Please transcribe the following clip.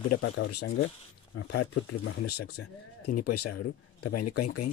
बुढापाकाहरूसँग फाटफुट रूपमा हुनसक्छ। तिनी पैसाहरू तपाईँले कहीँ कहीँ।